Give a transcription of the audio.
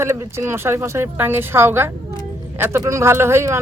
তাহলে মশারি ফশারি টাঙিয়ে সওগা এতটুকু ভালো হয়।